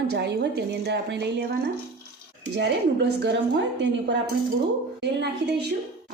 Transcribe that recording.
જાળી હોય તેની અંદર આપણે લઈ લેવાના. જ્યારે નૂડલ્સ ગરમ હોય તેની ઉપર આપણે થોડું તેલ નાખી દઈશું.